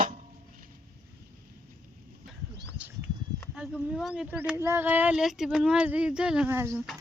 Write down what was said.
अगं मी वांगे थोडे लागाय आले असते, पण माझं हे झालं ना अजून.